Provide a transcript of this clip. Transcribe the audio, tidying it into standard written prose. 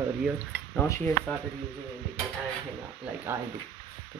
Earlier. Now she has started using indigo and henna like I do.